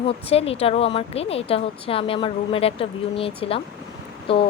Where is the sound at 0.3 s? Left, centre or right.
Left.